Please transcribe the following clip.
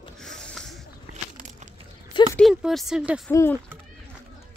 15% है फ़ोन।